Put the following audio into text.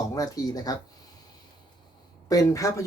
2 นาทีนะครับ เป็นภาพย